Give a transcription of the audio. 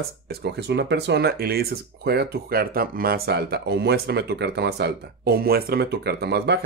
Escoges una persona y le dices: juega tu carta más alta, o muéstrame tu carta más alta, o muéstrame tu carta más baja.